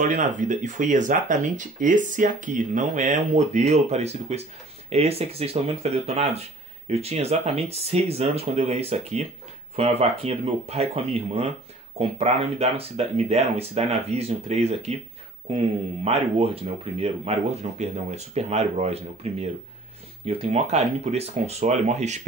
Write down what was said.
Na vida. E foi exatamente esse aqui. Não é um modelo parecido com esse. É esse aqui, vocês estão vendo que está detonados? Eu tinha exatamente 6 anos quando eu ganhei isso aqui. Foi uma vaquinha do meu pai com a minha irmã. Compraram e me deram esse Dynavision 3 aqui com Mario World, né? O primeiro. Mario World não, perdão, é Super Mario Bros, né? O primeiro. E eu tenho o maior carinho por esse console, o maior respeito.